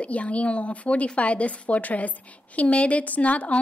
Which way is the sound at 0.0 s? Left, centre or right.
Left.